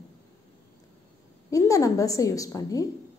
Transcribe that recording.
இந்த நம்பர்ஸை யூஸ் பண்ணி.